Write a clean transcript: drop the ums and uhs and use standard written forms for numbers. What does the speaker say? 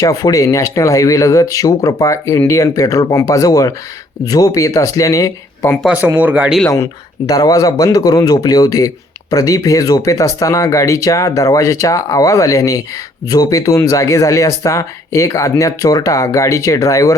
पुढे national हायवेलगत Shivkrupa Indian petrol पंपाजवळ झोप येत असल्याने पंपासमोर गाडी लावून दरवाजा बंद करून झोपले होते. प्रदीप हे झोपेत असताना गाडीच्या दरवाजाचा आवाज आल्याने झोपेतून जागे झाले असता एक अज्ञात चोरटा गाडीचे ड्रायव्हर.